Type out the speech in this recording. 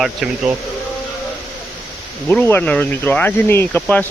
છે મિત્રો, ગુરુવારના રોજ મિત્રો આજની કપાસ.